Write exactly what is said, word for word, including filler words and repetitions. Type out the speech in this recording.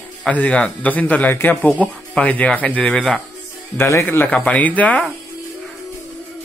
Así que doscientos likes, queda poco para que llegue gente, de verdad. Dale la campanita.